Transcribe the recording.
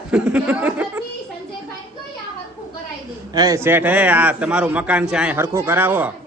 એવું નથી, સંજયભાઈ કઈ આ હરખું કરાઈ દે. એ શેઠ, એ આ તમારું મકાન છે, અહીં હરખું કરાવો.